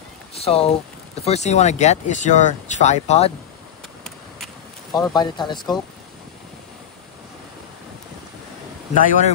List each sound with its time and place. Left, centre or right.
0.3 s speech: centre
4.9 s speech: centre
8.9 s speech: left